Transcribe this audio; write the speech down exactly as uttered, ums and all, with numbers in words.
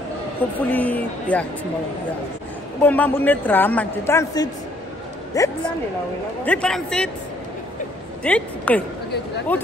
Hopefully, yeah, tomorrow, yeah. Ubomi bam bunedrama. Ndixa ndisithi ndithi ndixa ndisithi ndithi gqi. Uthi.